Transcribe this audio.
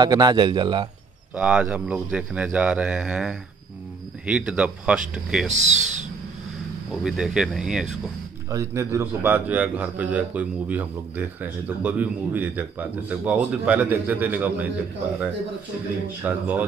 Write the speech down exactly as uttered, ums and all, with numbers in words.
के ना जाइल जाला। तो आज हम लोग देखने जा रहे हैं hit the first case, वो भी देखे नहीं है इसको। और इतने दिनों के बाद जो है घर पे जो है कोई मूवी हम लोग देख रहे हैं, तो कभी मूवी नहीं देख पाते थे। बहुत दिन पहले देखते थे लेकिन अब नहीं देख पा रहे हैं। तो आज बहुत।